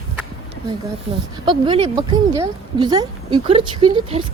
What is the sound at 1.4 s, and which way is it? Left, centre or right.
Speech, centre.